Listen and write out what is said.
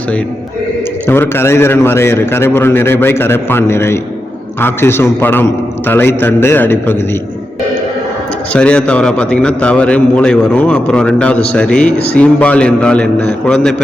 Side. அப்புறம் கரைதிறன் வரையறு, கரைபொருள் நிறை by கரைப்பான் நிறை. ஆக்சிசோம் படம், தலை தண்டு அடிப்பகுதி. சரியா தவறா பார்த்தீங்கன்னா தவறு, மூளை வரும். அப்புறம் ரெண்டாவது சரி. சீம்பால் என்றால் என்ன? குழந்தை.